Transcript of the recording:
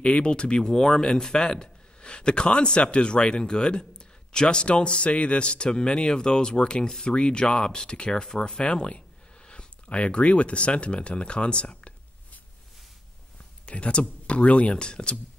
Able to be warm and fed. The concept is right and good. Just don't say this to many of those working 3 jobs to care for a family. I agree with the sentiment and the concept. Okay, that's a